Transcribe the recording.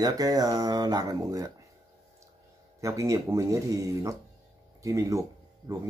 Cái lạc này mọi người ạ, theo kinh nghiệm của mình ấy thì nó khi mình luộc.